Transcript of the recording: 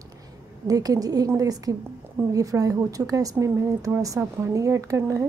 देखें जी, 1 मिनट इसकी ये फ्राई हो चुका है। इसमें मैंने थोड़ा सा पानी ऐड करना है।